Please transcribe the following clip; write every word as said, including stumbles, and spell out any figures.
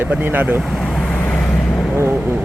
บัดนี้นะเด้อ โอ้โอ้